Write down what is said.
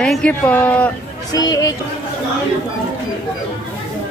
Thank you po. CH.